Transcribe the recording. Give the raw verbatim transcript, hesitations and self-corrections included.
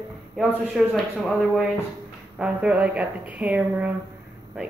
It also shows like some other ways. Uh, throw it like at the camera, like.